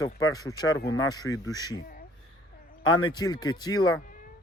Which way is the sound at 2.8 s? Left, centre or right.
Centre.